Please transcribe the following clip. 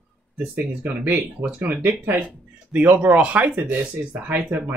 this thing is going to be. What's going to dictate the overall height of this is the height of my